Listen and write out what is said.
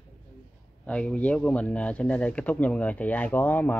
Rồi video của mình xin đến đây kết thúc nha mọi người. Thì ai có mà.